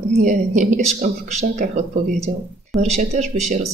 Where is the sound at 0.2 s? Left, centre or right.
Right.